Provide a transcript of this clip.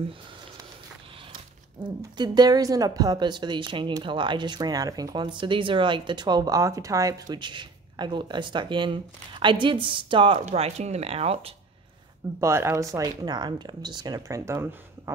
There isn't a purpose for these changing color. I just ran out of pink ones. So these are like the 12 archetypes, which I stuck in. I did start writing them out, but I was like, nah, I'm just gonna print them.